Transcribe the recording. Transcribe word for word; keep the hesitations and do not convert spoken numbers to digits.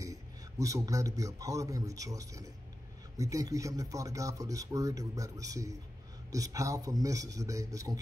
We're so glad to be a part of it and rejoice in it. We thank you, Heavenly Father God, for this word that we about to receive. This powerful message today that's gonna